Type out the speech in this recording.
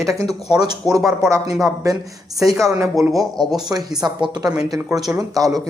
এটা কিন্তু খরচ করবার পর আপনি ভাববেন। সেই কারণে বলবো অবশ্যই হিসাবপত্রটা মেনটেন করে চলুন, তাহলেও।